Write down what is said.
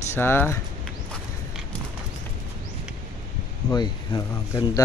Sa Uy, oh, ganda.